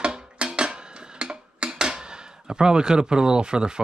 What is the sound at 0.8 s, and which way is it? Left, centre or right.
Speech, right.